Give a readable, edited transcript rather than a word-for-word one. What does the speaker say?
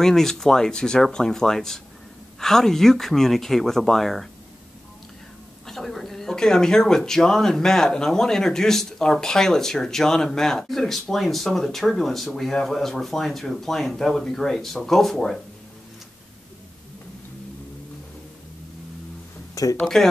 During these flights, these airplane flights, how do you communicate with a buyer? I thought we weren't going to do that. Okay, I'm here with John and Matt, and I want to introduce our pilots here, John and Matt. If you could explain some of the turbulence that we have as we're flying through the plane, that would be great. So go for it. Okay.